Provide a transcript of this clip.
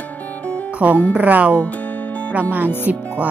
ของเรา ประมาณ10 กว่า